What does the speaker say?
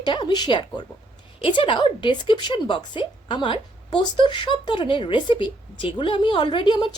আমি শেয়ার করব। এছাড়াও ডেসক্রিপশন বক্সে আমার পোস্তর সব ধরনের রেসিপি, যেগুলো আমি অলরেডি আমার